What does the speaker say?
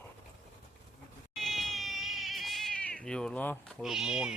இவ்வளோ ஒரு 3.